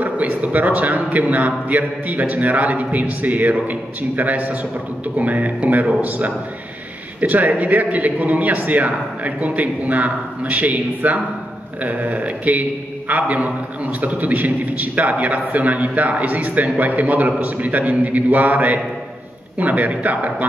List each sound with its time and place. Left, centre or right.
0.0 s a man's voice: right